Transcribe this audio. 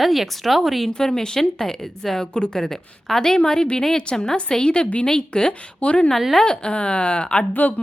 Extra ஒரு information கொடுக்கறது. அதே மாதிரி வினையெச்சம்னா செய்த வினைக்கு ஒரு நல்ல அட்வர்ப்.